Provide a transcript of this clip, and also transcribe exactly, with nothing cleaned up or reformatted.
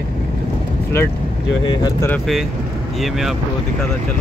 Flood जो है हर तरफ है, ये मैं आपको दिखाता चलूँ।